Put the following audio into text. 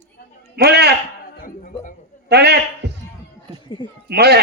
मळ्यात, तळ्यात, मळ्यात.